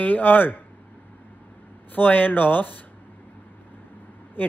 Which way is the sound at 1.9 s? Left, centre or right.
Left.